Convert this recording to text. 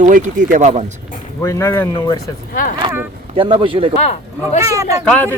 वय किती आहे त्या बाबांचं? वय 99 वर्षाचं. त्यांना बसवलंय का? काय?